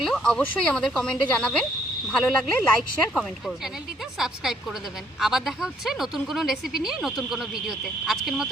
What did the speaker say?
অবশ্যই আমাদের কমেন্টে জানাবেন। ভালো লাগলে like, share, comment করবেন, চ্যানেলটিতে সাবস্ক্রাইব করে দেবেন। আবার দেখা হচ্ছে নতুন কোনো রেসিপি নিয়ে নতুন কোনো ভিডিওতে। আজকের মতো।